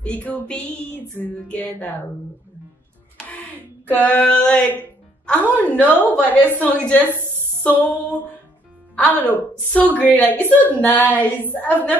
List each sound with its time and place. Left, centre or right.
0.0 s music: centre
3.9 s music: left